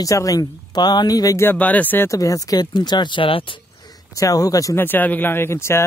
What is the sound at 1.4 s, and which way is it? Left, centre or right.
Speech, left.